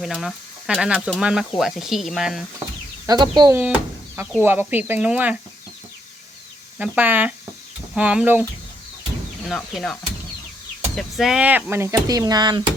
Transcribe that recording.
พี่น้องเนาะ คั้นเอาน้ำส้มมันมาขั่วใส่ขี้มัน แล้วก็ปรุง ข้าวคั่ว บักพริก แป้งนัว น้ำปลา หอมลงเนาะพี่น้อง แซ่บๆ มื้อนี้กับทีมงาน